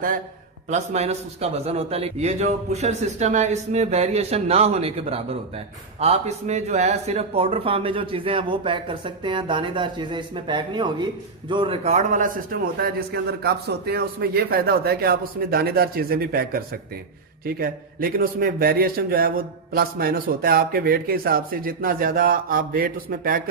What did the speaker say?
है, plus minus उसका वजन होता है। लेकिन ये जो पुशर सिस्टम है इसमें वेरिएशन ना होने के बराबर होता है। आप इसमें जो है सिर्फ पाउडर फॉर्म में जो चीजें हैं वो पैक कर सकते हैं, दानेदार चीजें इसमें पैक नहीं होगी। जो रिकॉर्ड वाला सिस्टम होता है जिसके अंदर कप्स होते हैं उसमें यह फायदा होता है कि आप उसमें दानेदार चीजें भी पैक कर सकते हैं, ठीक है। लेकिन उसमें वेरिएशन जो है वो प्लस माइनस होता है आपके वेट के हिसाब से। जितना ज्यादा आप वेट उसमें पैक